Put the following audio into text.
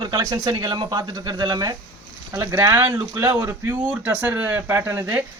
ஒரு கலெக்ஷன்ஸ் நீங்கள் எல்லாமே பார்த்துட்டு இருக்கிறது எல்லாமே நல்ல கிராண்ட் லுக்கில் ஒரு பியூர் டசர் பேட்டர்ன் இது.